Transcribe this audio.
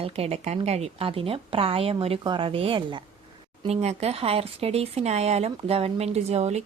എടുക്കാൻ കഴിയും. അതിന് പ്രായമൊരു കുറവേ അല്ല. നിങ്ങൾക്ക് ഹയർ സ്റ്റഡീസിനായാലും ഗവൺമെൻറ് ജോലി.